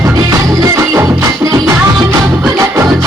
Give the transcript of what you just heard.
అల్లరి కృష్ణయ్య నవ్వులతో.